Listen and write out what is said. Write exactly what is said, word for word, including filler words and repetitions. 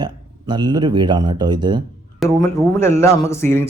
നല്ലൊരു വീടാണ് കേട്ടോ ഇത്. റൂമിൽ റൂമിലെല്ലാം നമുക്ക് സീലിംഗ്.